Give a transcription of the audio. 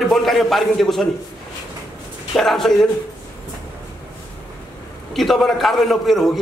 बनकारीमा parking दिएको छ नि, त्यहाँ राख्न सकिँदैन कि? तपाईँलाई कारवाही नपुगेर हो कि?